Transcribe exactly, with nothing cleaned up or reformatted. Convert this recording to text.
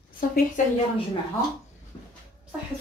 صافي حتى هي غنجمعها. بصح.